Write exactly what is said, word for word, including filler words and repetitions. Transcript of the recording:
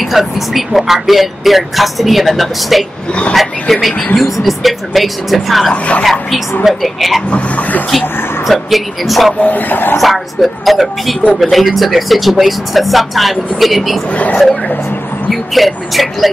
Because these people are being, they're in custody in another state. I think they may be using this information to kind of have peace where they're at, to keep from getting in trouble as far as with other people related to their situations. Because sometimes when you get in these corners, you can matriculate.